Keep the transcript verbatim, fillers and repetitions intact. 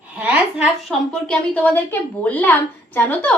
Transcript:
Has have সম্পর্কে আমি তোমাদেরকে বললাম, জানো তো।